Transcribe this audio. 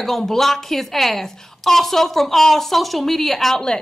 Gonna block his ass. Also from all social media outlets.